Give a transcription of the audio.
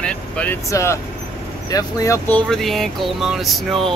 it, but it's definitely up over the ankle amount of snow.